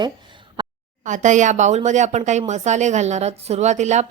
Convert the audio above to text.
आता या बाउलमध्ये आपण काही मसाले घालणार आहोत. सुरुवातीला.